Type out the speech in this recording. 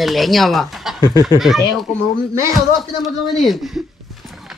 De leña va. Dejo como un mes o dos tenemos que venir.